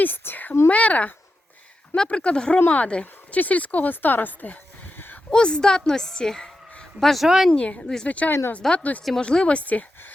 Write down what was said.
Мера, наприклад, громади чи сільського старости, у здатності, бажанні, ну і, звичайно, здатності, можливості.